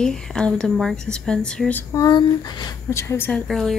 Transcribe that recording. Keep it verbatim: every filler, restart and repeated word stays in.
I love the Marks and Spencer's one, which I've said earlier.